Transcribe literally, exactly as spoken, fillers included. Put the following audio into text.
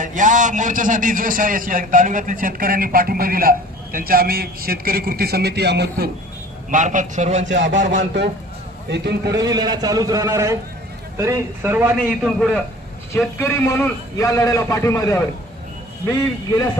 या मोर्चासाठी जो श- तालुक्यातील शेतकऱ्यांनी पाठिंबा दिला, त्यांचे आम्ही शेतकरी कृती समिती अहमदपूर मार्फत सर्वांचे आभार मानतो. इथून पुढेही लढा चालूच राहणार आहे. तरी सर्वांनी इथून पुढे शेतकरी म्हणून या लढ्याला पाठिंबा द्यावे. मी गेल्या.